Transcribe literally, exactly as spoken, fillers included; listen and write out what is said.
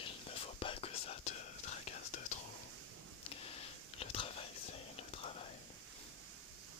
Il ne faut pas que ça te tracasse de trop. Le travail, c'est le travail.